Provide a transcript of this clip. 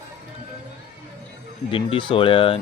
दिंडी सोहळ्या.